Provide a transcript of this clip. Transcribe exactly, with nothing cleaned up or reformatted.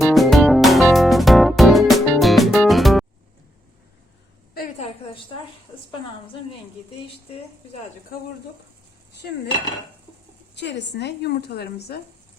Evet arkadaşlar, ıspanağımızın rengi değişti. Güzelce kavurduk. Şimdi içerisine yumurtalarımızı